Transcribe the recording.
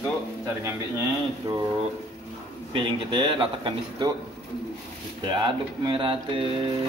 Itu cara ngambilnya itu piring kita letakkan di situ, kita aduk merata.